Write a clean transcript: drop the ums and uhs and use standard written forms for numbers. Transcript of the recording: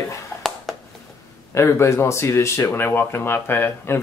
Everybody's gonna see this shit when they walk into my path.